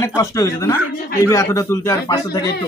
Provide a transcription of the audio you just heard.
অনেক কষ্ট হয়ে গেছে না এইভাবে এতটা তুলতে, আর পাশে থেকে একটু।